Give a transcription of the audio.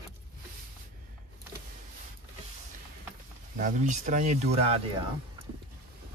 Na druhé straně do rádia.